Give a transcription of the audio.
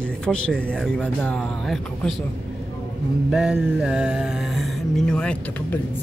Forse arriva da, ecco, questo un bel minuetto proprio.